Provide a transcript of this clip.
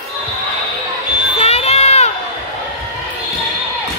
Side out!